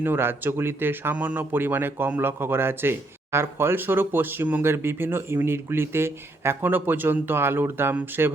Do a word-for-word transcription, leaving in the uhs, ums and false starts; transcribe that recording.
রাজ্যগুলিতে সামান্য পরিমাণে কম লক্ষ্য করা যাচ্ছে। তার ফলস্বরূপ পশ্চিমবঙ্গের বিভিন্ন ইউনিটগুলিতে এখনও পর্যন্ত আলুর দাম সে।